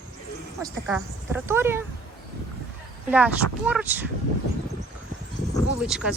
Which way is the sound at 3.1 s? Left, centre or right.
Centre.